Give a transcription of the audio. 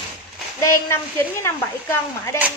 Đen 59 với 57 cân, mã đen.